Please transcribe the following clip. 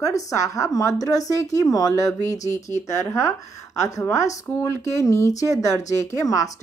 साहब मदरसे की मौलवी जी की तरह अथवा स्कूल के नीचे दर्जे के मास्टर।